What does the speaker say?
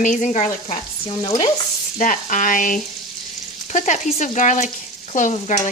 Amazing garlic press. You'll notice that I put that piece of garlic, clove of garlic.